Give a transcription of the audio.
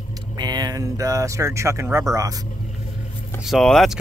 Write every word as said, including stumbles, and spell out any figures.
and uh, started chucking rubber off. So that's